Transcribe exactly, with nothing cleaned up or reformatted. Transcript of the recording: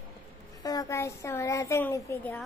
Halo guys, selamat datang di video.